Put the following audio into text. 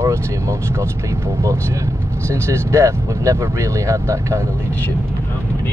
Authority amongst God's people, but since his death, we've never really had that kind of leadership. No, we